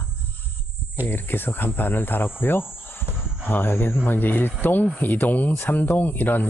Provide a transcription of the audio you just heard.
예, 이렇게 해서 간판을 달았고요. 여기는 뭐 이제 1동, 2동, 3동 이런.